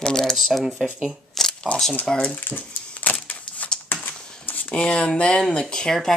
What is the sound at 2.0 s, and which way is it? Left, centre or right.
Speech, left.